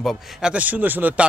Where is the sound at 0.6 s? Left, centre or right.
Right.